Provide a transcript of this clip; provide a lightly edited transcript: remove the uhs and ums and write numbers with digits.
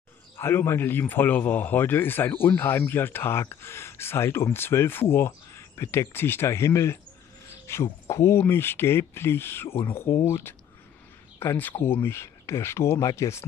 Hallo meine lieben Follower, heute ist ein unheimlicher Tag. Seit um 12 Uhr bedeckt sich der Himmel so komisch gelblich und rot. Ganz komisch. Der Sturm hat jetzt